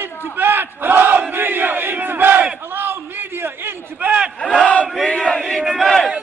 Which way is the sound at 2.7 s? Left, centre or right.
Right.